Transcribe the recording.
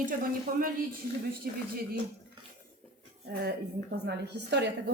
Niczego nie pomylić, żebyście wiedzieli i poznali historię tego.